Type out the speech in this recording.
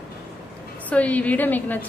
so ఈ video మీకు నచ్చి